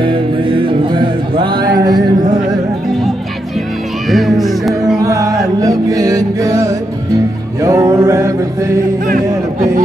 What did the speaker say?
Little Red Riding Hood, little girl right looking good. You're everything that a baby.